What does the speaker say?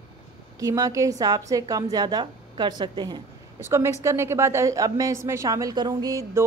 कीमा के हिसाब से कम ज़्यादा कर सकते हैं। इसको मिक्स करने के बाद अब मैं इसमें शामिल करूँगी 2।